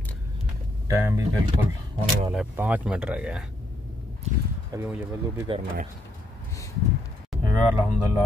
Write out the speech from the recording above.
Time भी बिल्कुल होने वाला है, 5 मिनट रह गए हैं। अभी मुझे वज़ू भी करना है। अल्हम्दुलिल्लाह।